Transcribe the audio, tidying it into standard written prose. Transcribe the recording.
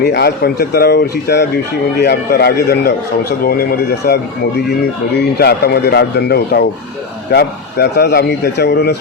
आणि आज 75व्या वर्षीच्या दिवशी म्हणजे आमचा राजदंड संसद भवनेमध्ये जसा मोदीजींच्या हातामध्ये राजदंड होता हो, त्याचाच आम्ही त्याच्यावरूनच.